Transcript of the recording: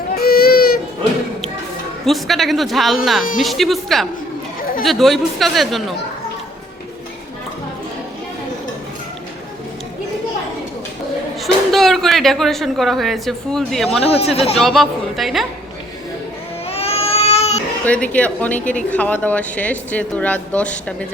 ফুচকাটা কিন্তু ঝাল না, মিষ্টি ফুচকা, যে দই ফুচকা এর জন্য। সুন্দর করে ডেকোরেশন করা হয়েছে ফুল দিয়ে, মনে হচ্ছে যে জবা ফুল, তাই না? তো এদিকে অনেকেরই খাওয়া দাওয়া শেষ, যেহেতু রাত 10টা বেজে।